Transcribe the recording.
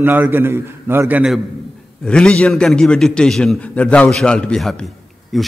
Nor can a religion can give a dictation that thou shalt be happy. You